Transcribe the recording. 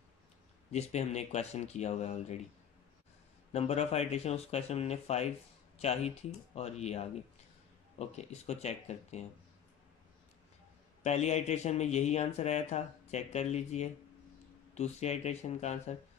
जिस पे हमने क्वेश्चन किया हुआ है already. Number of iteration उस क्वेश्चन हमने 5 चाहिए थी और ये आ गई। ओके, इसको चेक करते हैं। पहली आइट्रेशन में यही आंसर आया था, चेक कर लीजिए। दूसरी आइट्रेशन का आंसर।